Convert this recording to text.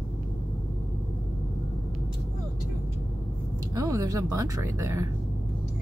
Oh, dude. Oh, there's a bunch right there.